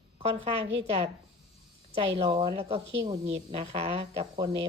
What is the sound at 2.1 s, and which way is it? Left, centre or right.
Speech, centre.